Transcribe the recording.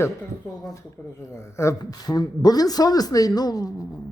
Що так за того Ланського переживаєте? Бо він совісний, ну.